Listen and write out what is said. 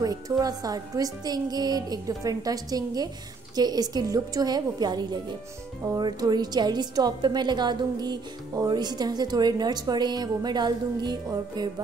एक थोड़ा सा ट्विस्ट देंगे, एक डिफरेंट टच देंगे कि इसकी लुक जो है वो प्यारी लगे। और थोड़ी चेरीज टॉप पे मैं लगा दूंगी और इसी तरह से थोड़े नट्स पड़े हैं वो मैं डाल दूंगी और फिर।